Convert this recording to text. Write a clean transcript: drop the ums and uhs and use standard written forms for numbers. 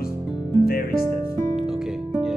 Very stiff. Okay. Yeah.